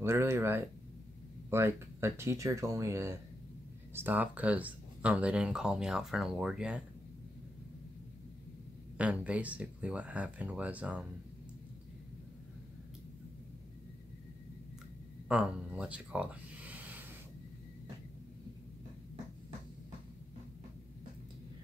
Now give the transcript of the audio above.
Literally, right? Like, a teacher told me to stop because they didn't call me out for an award yet. And basically what happened was, what's it called?